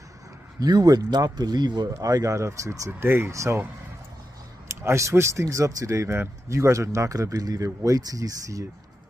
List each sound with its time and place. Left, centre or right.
0.6 s speech: right
1.9 s speech: right
2.9 s speech: right
4.6 s speech: right